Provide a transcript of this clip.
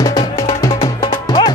(no speech)